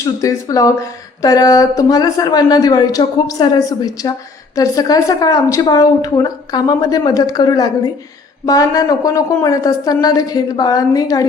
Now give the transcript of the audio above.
Shruti's vlog. तर तुम्हाला सर्वांना दिवाळीच्या खूप साऱ्या शुभेच्छा. तर सकाळ सकाळ आमची बाळं उठून कामामध्ये मदत करू लागली. बाळांना नको नको म्हणत असताना देखील बाळांनी गाडी.